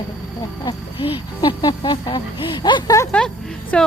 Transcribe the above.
So.